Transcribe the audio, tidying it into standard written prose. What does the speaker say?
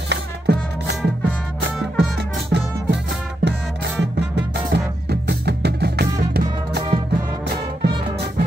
(no speech)